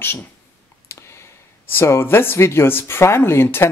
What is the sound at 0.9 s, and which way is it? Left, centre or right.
Clicking, left.